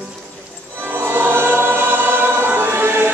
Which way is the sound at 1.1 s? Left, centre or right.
Right.